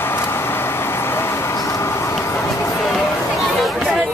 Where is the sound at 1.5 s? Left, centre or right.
Left.